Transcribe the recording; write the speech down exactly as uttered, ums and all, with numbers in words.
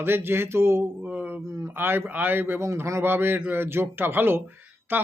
তাদের যেহেতু আয় আয় এবং ধনভাবের যোগটা ভালো। তা।